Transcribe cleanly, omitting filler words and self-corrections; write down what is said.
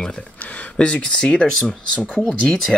With it. But as you can see, there's some cool detail.